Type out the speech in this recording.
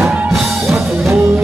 What the